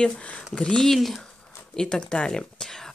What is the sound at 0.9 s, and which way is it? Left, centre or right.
Speech, centre.